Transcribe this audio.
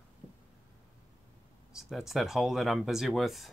So that's that hole that I'm busy with.